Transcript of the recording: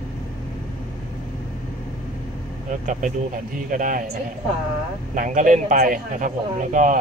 แล้วกลับไปดูแผนที่ก็ได้นะฮะ หนังก็เล่นไปนะครับผมแล้วก็